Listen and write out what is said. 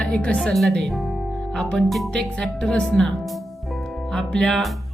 एकच सल्ला देईन, आपण कित्येक ॲक्टर्सना आपल्या.